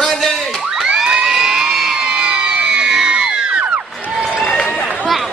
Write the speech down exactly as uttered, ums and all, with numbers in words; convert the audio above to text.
Randy!